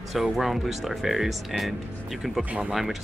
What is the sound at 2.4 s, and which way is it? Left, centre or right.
Speech, right.